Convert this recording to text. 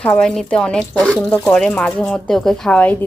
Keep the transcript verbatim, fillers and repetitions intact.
খাওয়াই নিতে অনেক পছন্দ করে, মাঝে মধ্যে ওকে খাওয়াই।